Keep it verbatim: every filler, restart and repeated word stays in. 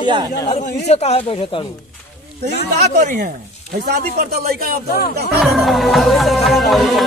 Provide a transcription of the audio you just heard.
अरे पीछे काहे बैठे तारू? तो ये का करी है? शादी करता लड़का अब तो उनका।